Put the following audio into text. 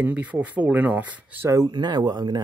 Before falling off. So now what I'm going to